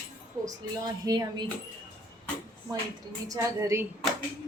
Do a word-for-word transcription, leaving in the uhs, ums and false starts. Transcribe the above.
पोचलेलो आहे आम्ही मैत्रिणीच्या घरी.